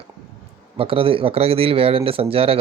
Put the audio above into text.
വക്രഗതിയിൽ വ്യാഴന്റെ സഞ്ചാര.